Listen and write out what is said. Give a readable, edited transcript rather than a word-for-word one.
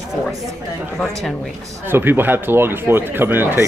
4th, about 10 weeks. So people have till August 4th to come in and take